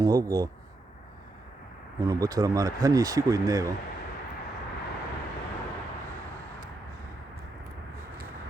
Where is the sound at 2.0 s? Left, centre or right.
Centre.